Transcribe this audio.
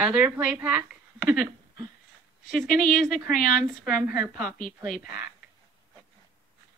Other play pack. She's going to use the crayons from her Poppy play pack.